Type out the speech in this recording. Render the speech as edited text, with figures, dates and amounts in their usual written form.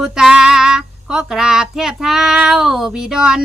ตา ขอกราบแทบเท้าบิดร